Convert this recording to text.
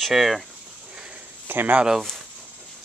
Chair came out of.